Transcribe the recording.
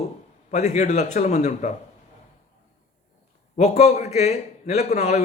17 లక్షల మంది ఉంటారు. ఒక్కొక్కరికి నెలకు 4